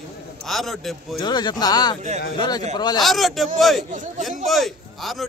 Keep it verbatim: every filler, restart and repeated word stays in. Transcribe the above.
ఆరు డెబ్బై, ఆరు డెబ్బై, ఎనభై, ఆరు.